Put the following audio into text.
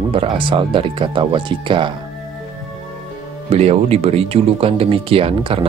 berasal dari kata Wacika. Beliau diberi julukan demikian karena